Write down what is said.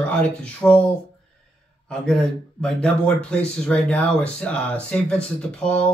Are out of control. My number one places right now are St. Vincent de Paul.